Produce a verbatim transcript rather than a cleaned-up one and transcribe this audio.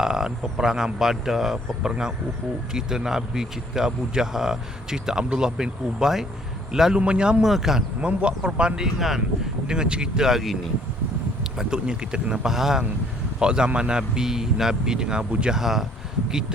Peperangan Badar, peperangan Uhud, cerita Nabi, cerita Abu Jahal, cerita Abdullah bin Ubay, lalu menyamakan, membuat perbandingan dengan cerita hari ini. Patutnya kita kena faham, hak zaman Nabi, Nabi dengan Abu Jahal, kita.